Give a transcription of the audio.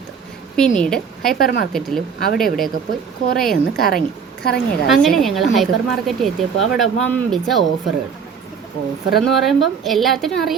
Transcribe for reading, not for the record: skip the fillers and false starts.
പിന്നീട് ഹൈപ്പർ മാർക്കറ്റിലും അവിടെ ഇവിടെയൊക്കെ പോയി കുറേ ഒന്ന് കറങ്ങിയ അങ്ങനെ ഞങ്ങൾ ഹൈപ്പർ മാർക്കറ്റിൽ എത്തിയപ്പോൾ അവിടെ വമ്പിച്ച ഓഫറുകൾ. ഓഫറെന്ന് പറയുമ്പം എല്ലാത്തിനും അറിയാം.